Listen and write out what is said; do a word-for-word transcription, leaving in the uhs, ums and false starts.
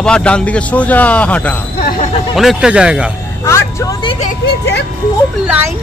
আবার ডান দিকে সোজা হাঁটা, অনেকটা জায়গা। আর যদি দেখি যে খুব লাইন।